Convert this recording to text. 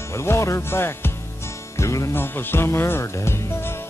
With water back, cooling off a summer day.